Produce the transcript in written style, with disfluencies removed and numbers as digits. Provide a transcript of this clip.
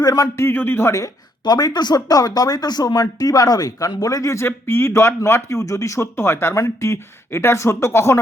এর মান টি যদি ধরে, তবেই তো সত্য হবে, তবেই তো মানে টি বার হবে। কারণ বলে দিয়েছে P dot not Q যদি সত্য হয়, তার মানে টি, এটা সত্য কখন?